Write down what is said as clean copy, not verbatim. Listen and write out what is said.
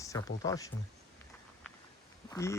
Полтавщини. І